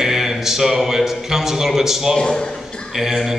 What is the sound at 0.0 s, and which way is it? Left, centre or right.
Speech, centre.